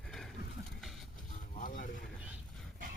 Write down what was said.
வாழலாம் எடுக்க மாட்டேன்.